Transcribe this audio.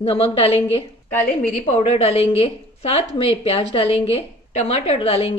नमक डालेंगे, काले मिरी पाउडर डालेंगे, साथ में प्याज डालेंगे, टमाटर डालेंगे।